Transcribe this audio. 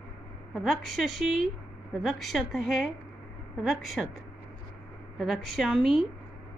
रक्षसि, रक्षतः, रक्षत। रक्षामि।